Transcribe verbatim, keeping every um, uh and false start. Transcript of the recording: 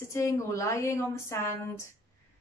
Sitting or lying on the sand.